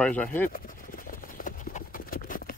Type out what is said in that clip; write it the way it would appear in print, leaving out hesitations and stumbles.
Ahead.